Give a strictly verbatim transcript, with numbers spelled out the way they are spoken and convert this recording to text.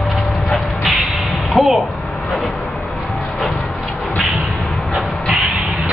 Cool.